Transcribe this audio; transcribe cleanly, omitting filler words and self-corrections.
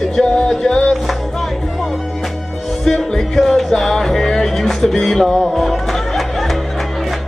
Judge us simply 'cause our hair used to be long.